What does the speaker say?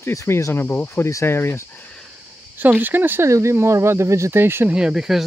It's reasonable for these areas. So I'm just going to say a little bit more about the vegetation here, because